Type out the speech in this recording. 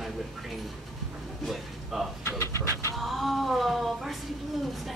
My whipped cream licked off of her. Oh, Varsity Blues.